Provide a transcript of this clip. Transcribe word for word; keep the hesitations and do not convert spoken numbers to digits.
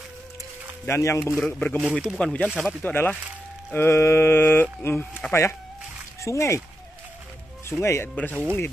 Dan yang bergemuruh itu bukan hujan, sahabat, itu adalah eh, apa ya? Sungai. Sungai bersambung.